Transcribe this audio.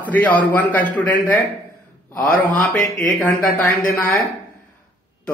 3 और 1 का स्टूडेंट है और वहां पे 1 घंटा टाइम देना है। तो।